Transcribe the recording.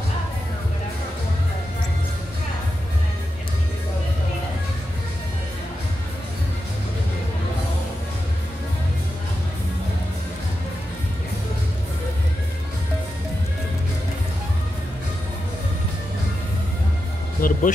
Little bush.